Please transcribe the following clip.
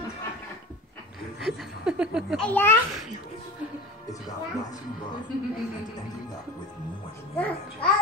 It's about rising above and ending up with more than you imagine.